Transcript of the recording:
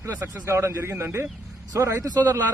Success కావడం జరిగిందండి. So రైతు సోదరులారా.